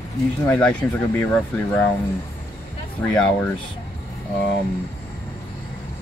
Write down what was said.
Usually my live streams are going to be roughly around 3 hours.